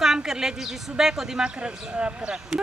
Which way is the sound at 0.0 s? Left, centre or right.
Centre.